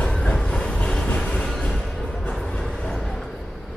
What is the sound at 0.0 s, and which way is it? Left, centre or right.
Train, left.